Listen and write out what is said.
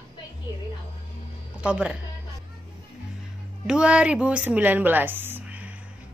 Oktober 2019.